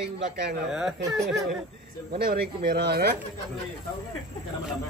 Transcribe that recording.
Belakang. Mana orang kamera eh?